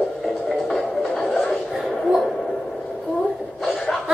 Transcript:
What?